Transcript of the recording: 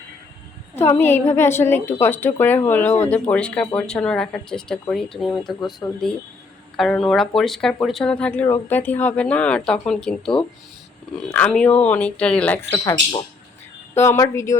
তো আমি এইভাবে আসলে একটু কষ্ট করে হলেও ওদের পরিষ্কার পরিচ্ছন্ন রাখার চেষ্টা করি, একটু নিয়মিত গোসল দিই, কারণ ওরা পরিষ্কার পরিচ্ছন্ন থাকলে রোগ ব্যাধি হবে না, আর তখন কিন্তু আমিও অনেকটা রিল্যাক্সে থাকবো। তো আমার ভিডিও।